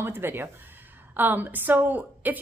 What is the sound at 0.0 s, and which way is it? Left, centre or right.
A woman's voice, right.